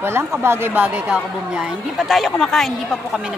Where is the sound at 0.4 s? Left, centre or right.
Right.